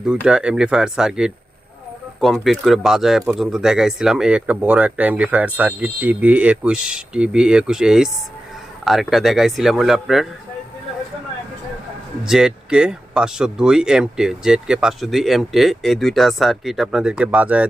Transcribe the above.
দুইটা amplifier circuit complete করে বাজায় পর্যন্ত দেখাইছিলাম। এই একটা বড় একটা amplifier circuit TB21 TB21H, আরেকটা দেখাইছিলাম হলো আপনার ZK502 MT, ZK502 MT। এই দুইটা সার্কিট আপনাদেরকে বাজায়।